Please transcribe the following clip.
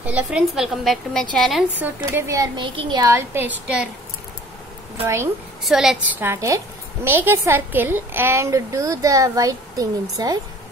Hello friends, welcome back to my channel. So today we are making a Alpaster drawing. So let's start it. Make a circle and do the white thing inside.